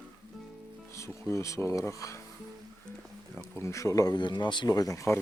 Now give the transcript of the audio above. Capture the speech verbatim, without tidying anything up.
Su kuyusu olarak yapılmış olabilir. Nasıl oydun kardeşim?